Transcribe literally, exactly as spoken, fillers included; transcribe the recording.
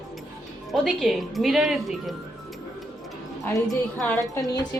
ওদিকে মিররের দিকে। আর এই যে এখানে আর একটা নিয়েছি।